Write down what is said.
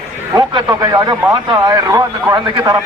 ஊக்கத்தொகையாக மாசம் 1000 ரூபாய் அந்த குழந்தைக்கு தர.